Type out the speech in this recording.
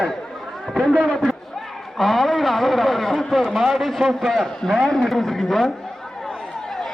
பொங்கல் அழகுடா அழகுடா. சூப்பர் மாடு, சூப்பர். மாடு வச்சிருக்கீங்க.